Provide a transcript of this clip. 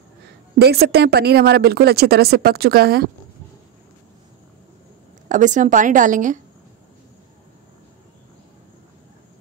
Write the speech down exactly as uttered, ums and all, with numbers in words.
देख सकते हैं पनीर हमारा बिल्कुल अच्छी तरह से पक चुका है। अब इसमें हम पानी डालेंगे।